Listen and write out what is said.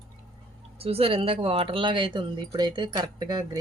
చూసారు, ఇందాక వాటర్ లాగా అయితే ఉంది, ఇప్పుడైతే కరెక్ట్గా.